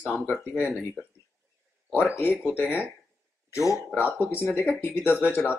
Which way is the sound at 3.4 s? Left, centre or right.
Left.